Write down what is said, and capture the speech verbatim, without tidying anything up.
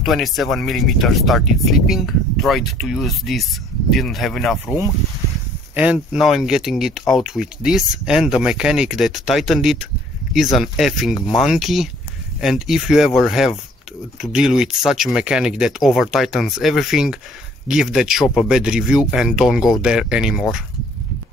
twenty-seven millimeter started slipping, tried to use this, didn't have enough room, and now I'm getting it out with this, and the mechanic that tightened it is an effing monkey. And if you ever have to deal with such a mechanic that over tightens everything, give that shop a bad review and don't go there anymore.